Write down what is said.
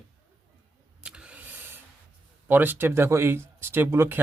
পরের স্টেপ দেখো, এই স্টেপগুলো খেয়াল।